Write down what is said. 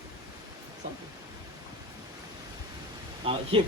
Something. Here.